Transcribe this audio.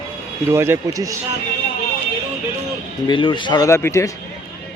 2025 Belur Sarada পীঠের।